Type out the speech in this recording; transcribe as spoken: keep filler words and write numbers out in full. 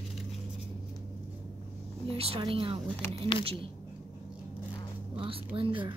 We are starting out with an energy. Lost Blender.